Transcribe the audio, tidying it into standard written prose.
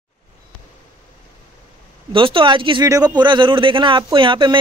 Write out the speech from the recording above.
दोस्तों आज की इस वीडियो को पूरा ज़रूर देखना। आपको यहाँ पे मैं